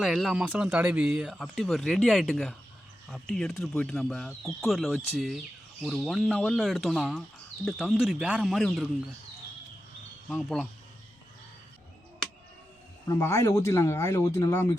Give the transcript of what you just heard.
எல்லா மசாலும் தடவி அப்படியே இப்போ ரெடி ஆகிட்டுங்க. அப்படியே எடுத்துகிட்டு போயிட்டு நம்ம குக்கரில் வச்சு ஒரு 1 ஹவரில் எடுத்தோன்னா அப்படியே தந்தூரி வேறு மாதிரி வந்துருக்குங்க. வாங்க போகலாம். நம்ம ஆயிலை ஊற்றிடலாங்க. ஆயிலை ஊற்றி நல்லா மிக்ஸ்.